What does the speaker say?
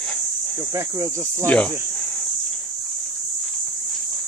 Your back wheel just slides. Yeah.